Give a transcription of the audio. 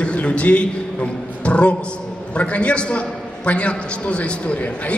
Людей промысла. Браконьерство, понятно, что за история. А